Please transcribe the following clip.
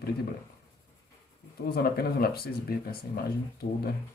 Preto e branco. Estou usando apenas o lápis 6B para essa imagem toda.